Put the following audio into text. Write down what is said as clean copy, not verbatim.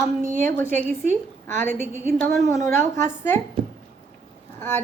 আম নিয়ে বসে গেছি, আর এদিকে কিন্তু আমার মনোরাও খাচ্ছে। আর